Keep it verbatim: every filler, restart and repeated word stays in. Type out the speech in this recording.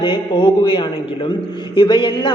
പോകുകയാണെങ്കിലും ഇവയെല്ലാം.